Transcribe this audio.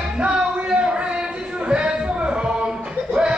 Now we are ready to head for the home.